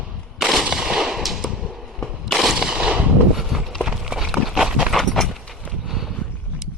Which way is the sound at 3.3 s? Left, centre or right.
Centre.